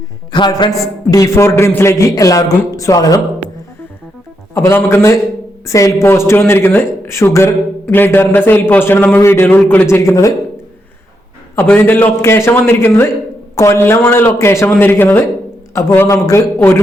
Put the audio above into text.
Hi friends, D4 ഡ്രീംസിലേക്ക് എല്ലാവർക്കും സ്വാഗതം. അപ്പോൾ നമുക്കിന്ന് സെയിൽ പോസ്റ്റ് വന്നിരിക്കുന്നത് ഷുഗർ ഗ്ലൈഡറിന്റെ സെയിൽ പോസ്റ്റാണ് നമ്മൾ വീഡിയോയിൽ ഉൾക്കൊള്ളിച്ചിരിക്കുന്നത്. അപ്പോൾ ഇതിന്റെ ലൊക്കേഷൻ വന്നിരിക്കുന്നത് കൊല്ലമാണ് ലൊക്കേഷൻ വന്നിരിക്കുന്നത്. അപ്പോൾ നമുക്ക് ഒരു